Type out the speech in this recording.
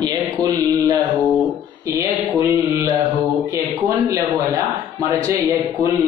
യകുല്ലഹു, യകുല്ലഹു, യകുൻ ലഹു അല്ല, മറിച്ച് യകുൽ.